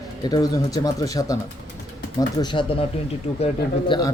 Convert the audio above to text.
এটার ওজন হচ্ছে মাত্র 7 আনা, মাত্র 7 আনা, 22 ক্যারেটের ভিতরে।